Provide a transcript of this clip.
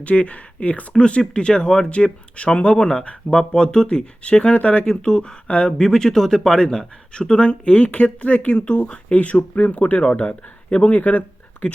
যে exclusive teacher হওয়ার যে সম্ভাবনা বা পদ্ধতি, সেখানে তারা কিন্তু বিবেচিত হতে পারে না। সুতরাং এই ক্ষেত্রে কিন্তু এই সুপ্রিম কোর্টের অর্ডার এবং এখানে কিছু।